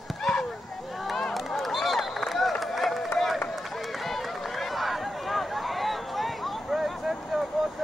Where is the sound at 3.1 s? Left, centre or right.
Centre.